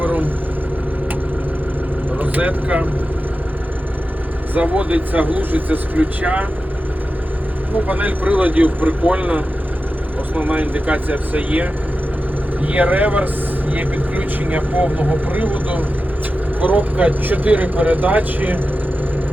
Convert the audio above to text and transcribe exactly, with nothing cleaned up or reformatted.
Розетка. Заводиться, глушиться з ключа. Ну, панель приладів прикольна. Основна індикація все є. Є реверс, є підключення повного приводу. Коробка чотири передачі.